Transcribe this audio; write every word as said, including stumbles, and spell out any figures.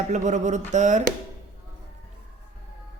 आपलं बरोबर उत्तर.